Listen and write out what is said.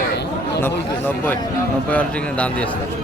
90, 90 already কিন্তু দাম দিয়েছে।